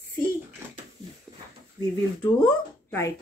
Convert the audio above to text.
See, we will do write.